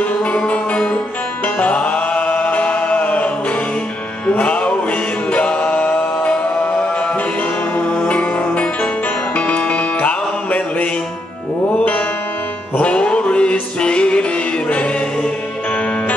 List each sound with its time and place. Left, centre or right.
0.2 s music: left
4.3 s music: left
5.3 s a capella: left
7.7 s music: left
12.7 s music: left